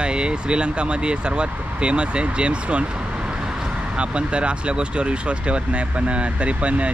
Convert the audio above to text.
हे श्रीलंकामध्ये सर्वात फेमस आहे जेमस्टोन. आपण तर असल्या गोष्टीवर विश्वास ठेवत नाही, पण तरी पण.